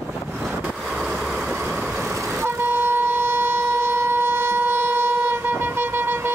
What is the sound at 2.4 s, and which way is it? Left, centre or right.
Vehicle, right.